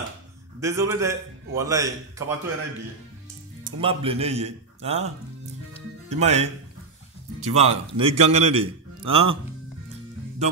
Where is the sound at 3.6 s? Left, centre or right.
Centre.